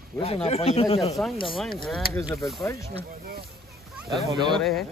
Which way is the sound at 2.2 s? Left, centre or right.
Centre.